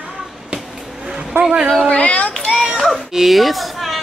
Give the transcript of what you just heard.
Oh my God. Yes.